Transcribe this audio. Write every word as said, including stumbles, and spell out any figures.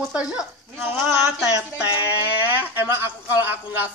Tanya. Halo Teteh, emang aku kalau aku nggak.